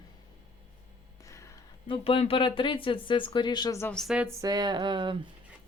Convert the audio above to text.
Ну, по імператриці це, скоріше за все, це.